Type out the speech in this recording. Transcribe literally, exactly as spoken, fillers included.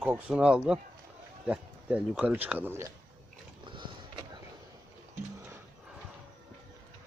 Kokusunu aldım. Gel, gel yukarı çıkalım gel.